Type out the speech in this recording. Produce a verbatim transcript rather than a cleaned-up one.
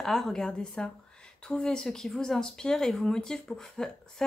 Ah, regardez ça. Trouvez ce qui vous inspire et vous motive pour faire.